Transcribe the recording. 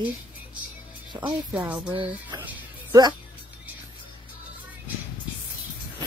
So, ay, flower.